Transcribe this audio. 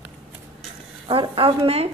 और अब मैं